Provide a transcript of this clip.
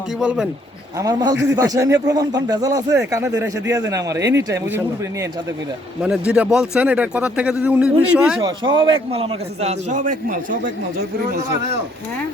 কি বলবেন? আমার মাল যদি বাসায় নিয়ে প্রমাণ পান ভেজাল আছে, কানে ধরে এসে দিয়ে যান আমার এনি টাইম, ওই যে মুরব্বি নিয়ে সাথে কইরা। মানে যেটা বলছেন এটা কথা থেকে যদি 19-20 হয়, 19-20 হয়, সব এক মাল আমার কাছে যা আছে, সব এক মাল, সব এক মাল, জয়পুরি মাল সব।